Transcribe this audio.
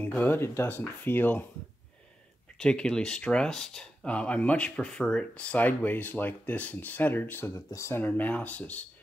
Good. It doesn't feel particularly stressed. I much prefer it sideways like this and centered so that the center mass is